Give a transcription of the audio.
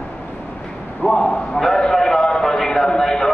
ドア閉まります。ご注意ください。